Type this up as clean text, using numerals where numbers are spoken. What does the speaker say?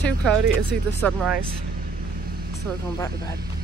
Too cloudy to see the sunrise, so we're going back to bed.